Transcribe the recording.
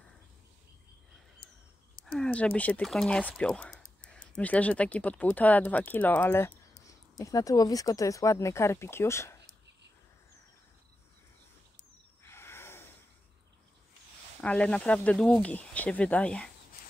Żeby się tylko nie spiął. Myślę, że taki pod 1,5-2 kilo, ale jak na to łowisko to jest ładny karpik już. Ale naprawdę długi się wydaje.